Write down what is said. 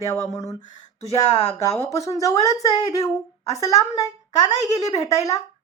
द्यावा म्हणून. तुझ्या गावापासून जवळच आहे देहू, असं लांब नाही. का नाही गेली भेटायला?